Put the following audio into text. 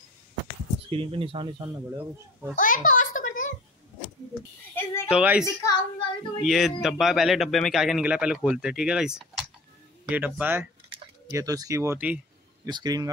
Screen पे निशान निशान ना पड़ेगा कुछ। ओए पॉज तो कर दे। तो गाइस ये डब्बा है, पहले डब्बे में क्या क्या निकला है पहले खोलते हैं, ठीक है गाइस। ये डब्बा है, ये तो इसकी वो थी स्क्रीन।